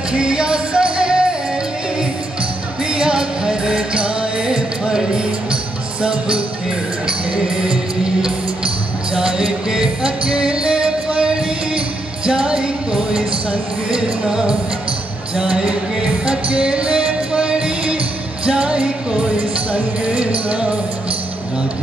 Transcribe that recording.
सखिया सहेली पिया घर जाए पड़ी सबके अकेली, जाए के अकेले पड़ी जाए कोई संग ना, जाए के अकेले पड़ी जाए कोई संग ना।